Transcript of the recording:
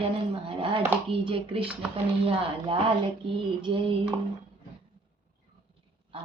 આનંદ મહારાજ કી જય, કૃષ્ણ કનૈયા લાલ કી જય.